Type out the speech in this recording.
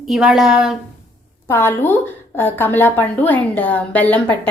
ఇవాళ పాలు, కమలా పండు అండ్ బెల్లం పెట్టాను.